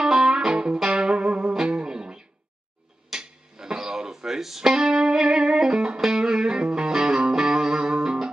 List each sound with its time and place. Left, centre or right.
0.0 s music: centre